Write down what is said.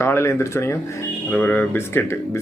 காலையில் எழுந்திரிச்சோனையும் அந்த ஒரு பிஸ்கெட்டு.